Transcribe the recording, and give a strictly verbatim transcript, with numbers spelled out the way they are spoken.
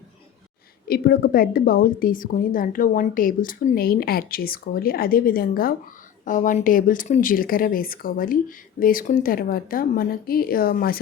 ఇప్పుడు ఒక పెద్ద బౌల్ తీసుకొని దాంట్లో one table spoon నెయ్యిని యాడ్ చేసుకోవాలి. అదేవిధంగా one table spoon జీలకర్ర వేసుకోవాలి. వేసుకున్న తర్వాత మనకి మసాలా.